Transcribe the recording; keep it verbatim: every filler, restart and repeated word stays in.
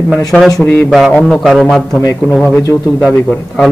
মানে সরাসরি বা অন্য কারো মাধ্যমে কোনোভাবে যৌতুক দাবি করে, তাহলে।